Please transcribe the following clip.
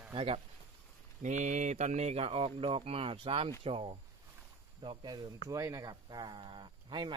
นะครับ นี่ตอนนี้ก็ออกดอกมา3 ช่อ ดอกจะเริ่มช่วยนะครับก็ ให้มา